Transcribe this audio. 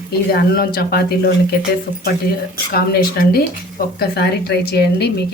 ఇది అన్నం చపాతీలోనికైతే super combination అండి. ఒక్కసారి ట్రై చేయండి మీకు.